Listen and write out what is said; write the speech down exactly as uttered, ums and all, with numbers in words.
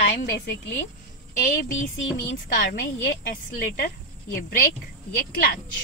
Time basically A B C means car में ये accelerator, ये ब्रेक, ये क्लच।